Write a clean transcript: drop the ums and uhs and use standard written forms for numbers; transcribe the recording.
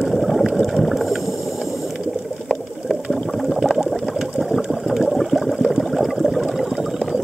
(no speech)